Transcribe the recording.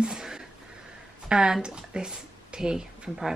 And this tee from Primark.